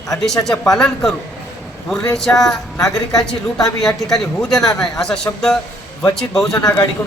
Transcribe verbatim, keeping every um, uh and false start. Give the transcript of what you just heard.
आदेशाचे पालन करू. पूर्णेच्या नागरिकांची लूट आम्ही या ठिकाणी होऊ देणार नाही, असा शब्द वंचित बहुजन आघाडीकडून.